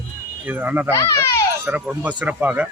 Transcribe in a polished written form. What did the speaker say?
இது அன்னதானத்தை ரொம்ப சிறப்பாக.